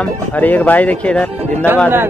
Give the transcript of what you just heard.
और एक भाई देखिए इधर जिंदाबाद है।